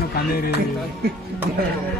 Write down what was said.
କାନ୍ଦେ ରେ।